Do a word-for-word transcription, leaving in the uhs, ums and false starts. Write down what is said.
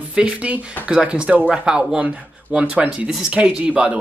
fifty, because I can still rep out one, one twenty. This is K G, by the way.